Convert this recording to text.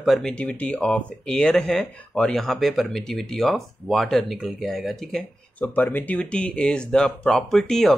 Permittivity of air है और यहाँ पे permittivity of water निकल के आएगा, ठीक है। So permittivity is the property of